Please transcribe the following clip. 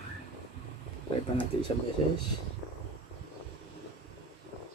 Try pa natin isang beses.